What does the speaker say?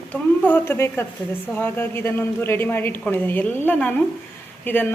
ತುಂಬ ಹೊತ್ತು ಬೇಕಾಗ್ತದೆ. ಸೊ ಹಾಗಾಗಿ ಇದನ್ನೊಂದು ರೆಡಿ ಮಾಡಿ ಇಟ್ಕೊಂಡಿದ್ದೇನೆ ಎಲ್ಲ ನಾನು ಇದನ್ನು.